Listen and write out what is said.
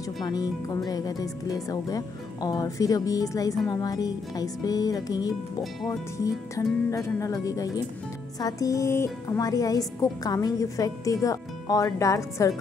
जो पानी कम रह गया था इसके लिए ऐसा हो गया। और फिर अब ये स्लाइस हम हमारी आइस पे रखेंगे, बहुत ही ठंडा ठंडा लगेगा ये। साथ ही हमारी आइस को कामिंग इफेक्ट देगा और डार्क सर्कल।